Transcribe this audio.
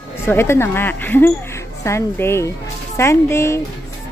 So, ito na nga. Sunday. Sunday.